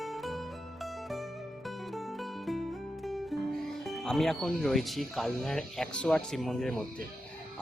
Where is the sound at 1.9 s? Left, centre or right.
Centre.